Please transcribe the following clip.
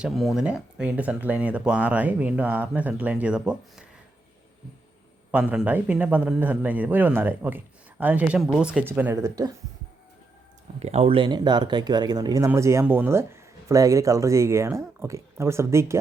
3നെ വീണ്ടും central line ചെയ്തപ്പോൾ 6ആയി. വീണ്ടും 6നെ സെൻട്രൽ ലൈൻ ചെയ്തപ്പോൾ 12ആയി. പിന്നെ 12നെ സെൻട്രൽ ലൈൻ ചെയ്തപ്പോൾ 24ആയി. ഓക്കെ, അതിനുശേഷം blue sketch pen എടുത്തിട്ട് ഓക്കെ ഔട്ട്ലൈന് ഡാർക്കാക്കി വരയ്ക്കുന്നുണ്ട്. ഇനി നമ്മൾ ചെയ്യാൻ പോകുന്നത് ഫ്ലാഗിൽ കളർ ചെയ്യുകയാണ്. ഓക്കെ, അപ്പോൾ ശ്രദ്ധിക്കുക.